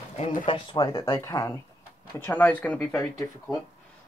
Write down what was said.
in the best way that they can, which I know is going to be very difficult.